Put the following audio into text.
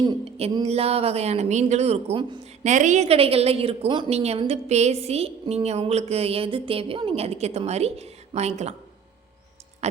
எல்லா வகையான மீன்களும் இருக்கும். நிறைய கடைகளில் இருக்கும். நீங்கள் வந்து பேசி நீங்கள் உங்களுக்கு எது தேவையோ நீங்கள் அதுக்கேற்ற மாதிரி வாங்கிக்கலாம்.